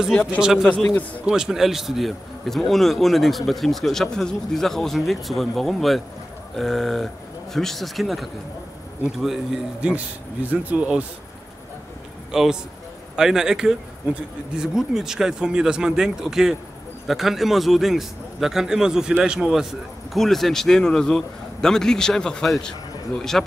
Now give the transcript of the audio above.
Ich hab versucht, guck mal, ich bin ehrlich zu dir. Jetzt mal ohne Dings übertrieben. Ich habe versucht, die Sache aus dem Weg zu räumen. Warum? Weil für mich ist das Kinderkacke. Und Dings, wir sind so aus einer Ecke und diese Gutmütigkeit von mir, dass man denkt, okay, da kann immer so Dings, da kann immer so vielleicht mal was Cooles entstehen oder so. Damit liege ich einfach falsch. So, ich habe